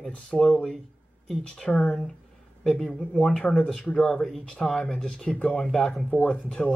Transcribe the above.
It's slowly each turn, maybe one turn of the screwdriver each time, and just keep going back and forth until